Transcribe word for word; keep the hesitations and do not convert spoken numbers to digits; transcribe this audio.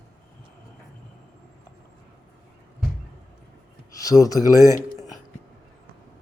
സുഹൃത്തുക്കളെ.